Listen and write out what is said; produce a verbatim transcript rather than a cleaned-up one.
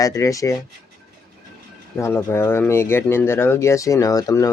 રહેશે. હાલો ભાઈ, હવે અમે ગેટની અંદર આવી ગયા છીએ ને હવે તમને.